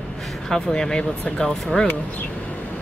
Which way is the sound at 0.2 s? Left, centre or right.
Centre.